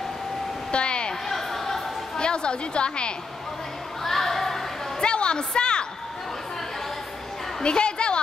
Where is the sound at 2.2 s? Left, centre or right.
Left.